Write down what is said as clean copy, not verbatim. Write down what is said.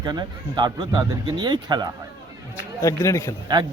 এখানে তারপরে তাদেরকে নিয়েই খেলা হয়। একদিনেরই খেলা। এক।